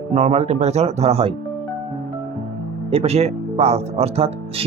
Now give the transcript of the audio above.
Normal temperature ধরা হয়। এই পাশে পালস, অর্থাৎ।